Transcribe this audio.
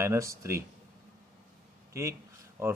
-3, ठीक। और।